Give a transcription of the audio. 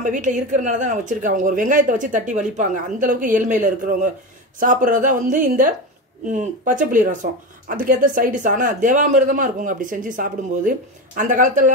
நம்ம வீட்டில் இருக்கிறனால தான் நான் வச்சுருக்கேன். அவங்க ஒரு வெங்காயத்தை வச்சு தட்டி வலிப்பாங்க. அந்தளவுக்கு ஏழ்மையில் இருக்கிறவங்க சாப்பிட்றதா வந்து இந்த பச்சை புளி ரசம். அதுக்கேற்ற சைடிஷ். ஆனால் தேவாமிர்தமாக இருக்குங்க அப்படி செஞ்சு சாப்பிடும்போது. அந்த காலத்தில்.